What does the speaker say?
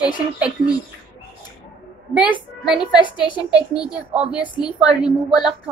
Technique. This manifestation technique is obviously for removal of